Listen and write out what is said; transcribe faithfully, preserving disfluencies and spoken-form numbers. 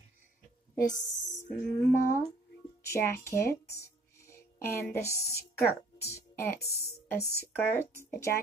This small jacket and the skirt. And it's a skirt, the jacket.